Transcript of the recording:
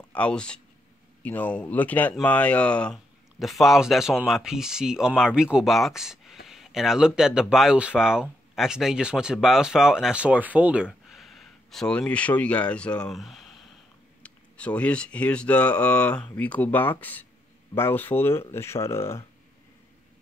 I was, you know, looking at my the files that's on my PC, on my Recalbox, and I looked at the BIOS file. Accidentally just went to the BIOS file and I saw a folder. So let me just show you guys. So here's the Recalbox BIOS folder. Let's try to.